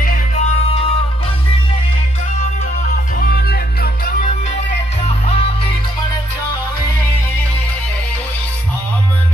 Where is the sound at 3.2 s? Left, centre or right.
Left.